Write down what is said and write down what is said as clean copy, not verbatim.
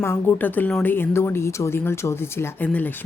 മാങ്കൂട്ടത്തിലിനോട് എന്തുകൊണ്ട് ഈ ചോദ്യങ്ങൾ ചോദിച്ചില്ല എന്ന് ലക്ഷ്മി.